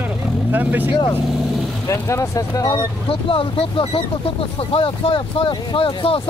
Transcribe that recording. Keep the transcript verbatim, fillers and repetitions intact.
Sen beşi Gel abi. Ben sana seslen. Abi topla abi topla topla topla sağ yap sağ yap sağ yap sağ yap sağ.